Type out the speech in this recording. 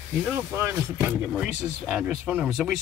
He's, oh, fine. I said, trying to get Maurice's address, phone number. So we